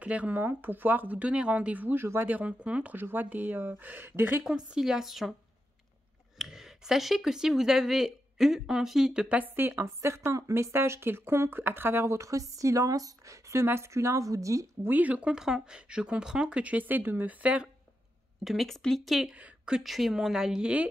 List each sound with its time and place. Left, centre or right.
0.0 s speech: centre
4.5 s speech: centre
6.3 s speech: centre
9.4 s a woman's voice: right
14.9 s speech: centre
18.4 s speech: centre
19.3 s a woman's voice: centre
19.8 s speech: centre